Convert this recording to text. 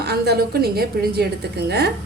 அந்த அளவுக்கு நீங்கள் பிழிஞ்சு எடுத்துக்கோங்க.